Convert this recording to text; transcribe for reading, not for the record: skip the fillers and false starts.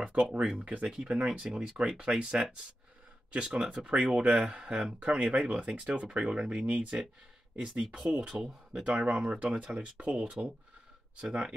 I've got room, because they keep announcing all these great play sets. Just gone up for pre-order, currently available, I think, still for pre-order, anybody needs it, is the Portal, the diorama of Donatello's Portal. So that